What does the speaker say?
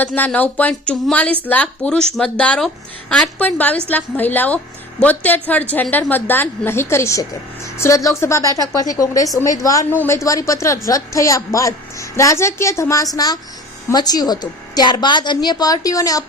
સુરતના 9.44 લાખ પુરુષ મતદારો, 8.22 લાખ મહિલાઓ, 72 થર્ડ જેન્ડર મતદાન નહીં કરી શકે. સુરત લોકસભા બેઠક પરથી કોંગ્રેસ ઉમેદવારનું ઉમેદવારી પત્ર રદ થયા બાદ રાજકીય ધમાસણા મચ્યું હતું. ત્યારબાદ અન્ય પાર્ટીઓને.